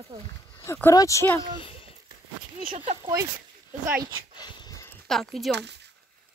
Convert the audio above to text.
Короче. Еще такой зайчик. Так, идем.